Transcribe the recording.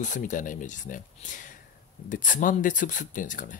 すみたいなイメージですね。で、つまんで潰すっていうんですかね。